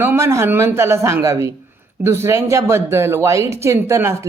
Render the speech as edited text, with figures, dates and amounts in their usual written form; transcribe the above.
मनोमन हनुमंताला सांगावी. दुसऱ्यांच्याबद्दल वाईट चिंतन असले.